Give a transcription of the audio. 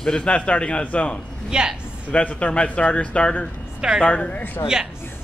But it's not starting on its own. Yes. So that's a thermite starter? Starter. Starter? Starter. Yes.